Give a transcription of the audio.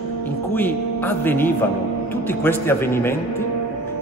In cui avvenivano tutti questi avvenimenti.